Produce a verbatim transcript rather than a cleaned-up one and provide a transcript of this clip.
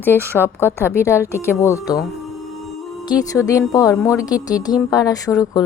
সব কথা বিড়ালটিকে বলতো। কিছুদিন পর মুরগিটি ডিম পাড়া শুরু করল।